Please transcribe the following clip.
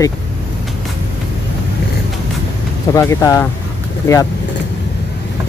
Coba kita lihat.